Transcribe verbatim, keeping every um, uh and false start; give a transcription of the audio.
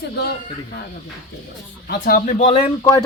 আচ্ছা, আপনি বলেন কয়টা।